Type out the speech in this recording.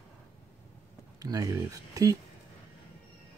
Negative t.